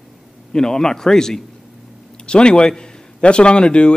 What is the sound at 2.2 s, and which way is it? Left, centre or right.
Speech, left.